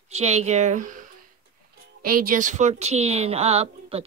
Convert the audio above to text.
Jaeger, ages 14 and up, but